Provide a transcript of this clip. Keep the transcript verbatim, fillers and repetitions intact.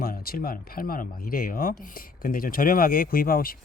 원, 칠만 원, 팔만 원 막 이래요. 네. 근데 좀 저렴하게 구입하고 싶.